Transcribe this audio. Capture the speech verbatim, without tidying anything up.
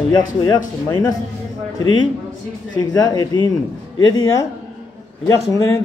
यक्सको x minus three six जा एटिन। यदि यहाँ यक्स हुँदैन।